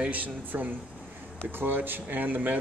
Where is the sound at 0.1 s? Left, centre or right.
Right.